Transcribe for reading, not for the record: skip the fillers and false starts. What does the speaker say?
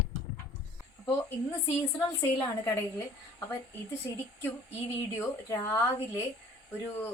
അപ്പോൾ ഇന്ന് സീസണൽ സെയിലാണ് കടയിൽ. അപ്പോൾ ഇത് ശരിക്കും ഈ വീഡിയോ രാവിലെ ഒരു